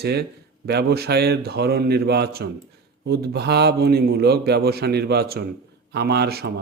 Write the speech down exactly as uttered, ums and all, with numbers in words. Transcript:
ব্যবসায়ের ধরন নির্বাচন, উদ্ভাবনীমূলক ব্যবসা নির্বাচন, আমার সমাজ।